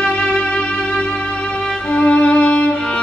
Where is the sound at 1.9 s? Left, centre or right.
Left.